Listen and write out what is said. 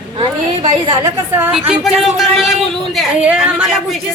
आणि बाई, झालं कसं, आमच्याच किती पण लोक आम्हाला मुलांनी बोलवून द्या. हे आम्हाला गोष्टी.